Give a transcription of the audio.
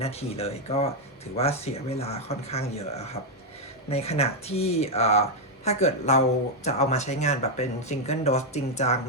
นาทีเลย ก็ถือว่าเสียเวลาค่อนข้างเยอะครับ ในขณะที่ ถ้าเกิดเราจะเอามาใช้งานแบบเป็น single dose จริงจัง